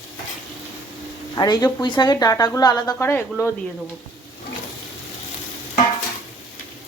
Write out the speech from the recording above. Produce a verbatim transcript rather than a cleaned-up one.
আর এই যে পুঁই শাকের ডাঁটাগুলো আলাদা করে, এগুলোও দিয়ে দেবো।